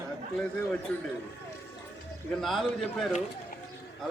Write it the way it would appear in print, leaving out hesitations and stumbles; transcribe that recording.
నెక్లెసే వచ్చి ఉండేది. ఇక 4 చెప్పారు.